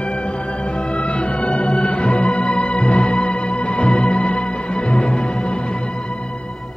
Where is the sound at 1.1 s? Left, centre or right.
Left.